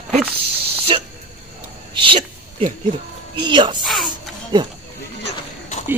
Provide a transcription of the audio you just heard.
Shit. Shit. Ya, gitu. Yes. Ya.